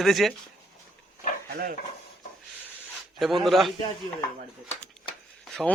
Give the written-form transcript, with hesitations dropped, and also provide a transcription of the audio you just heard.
বেঁধেছে। সে বন্ধুরা।